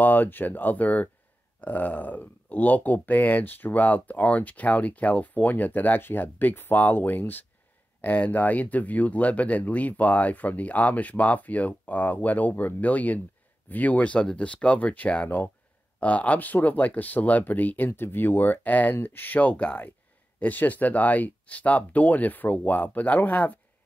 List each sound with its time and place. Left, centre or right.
0.0 s speech: left